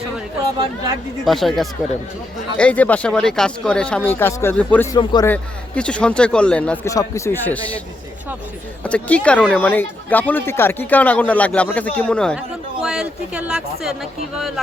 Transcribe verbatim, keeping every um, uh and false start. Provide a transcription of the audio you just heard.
বাসায় কাজ করেন। এই যে বাসা বাড়ি কাজ করে, স্বামী কাজ করে, যে পরিশ্রম করে কিছু সঞ্চয় করলেন, আজকে সবকিছুই শেষ। আচ্ছা, কি কারণে, মানে গাফলতি কার, কি কারণে আগুনটা লাগলো আপনার কাছে কি মনে হয়? এখন কয়েল থেকে লাগছে না কিভাবে?